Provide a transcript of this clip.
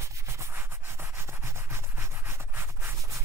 (no speech)